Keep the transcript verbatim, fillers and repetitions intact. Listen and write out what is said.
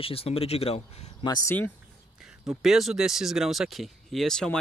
Esse número de grão, mas sim no peso desses grãos aqui. E esse é o